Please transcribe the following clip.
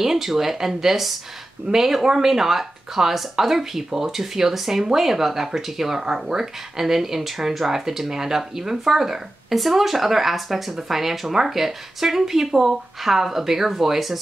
Into it, and this may or may not cause other people to feel the same way about that particular artwork and then in turn drive the demand up even further. And similar to other aspects of the financial market, certain people have a bigger voice and